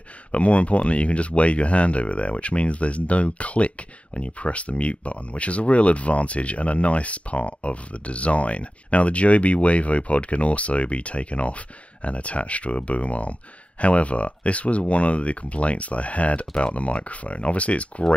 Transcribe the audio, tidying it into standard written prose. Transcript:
But more importantly, you can just wave your hand over there, which means there's no click when you press the mute button, which is a real advantage and a nice part of the design. Now, the Joby WavoPod can also be taken off and attached to a boom arm. However, this was one of the complaints that I had about the microphone. Obviously, it's great.